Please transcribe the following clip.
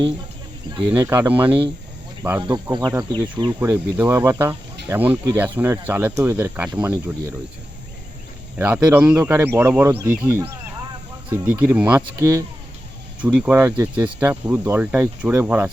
ড্রেনে কাটমানি, বার্ধক্য ভাতা থেকে শুরু করে বিধবা ভাতা, এমনকি রেশনের চালেতেও এদের কাটমানি জড়িয়ে রয়েছে। রাতের অন্ধকারে বড় বড় দিঘি, সেই দিঘির মাছকে চুরি করার যে চেষ্টা, পুরো দলটাই চোরে ভরা।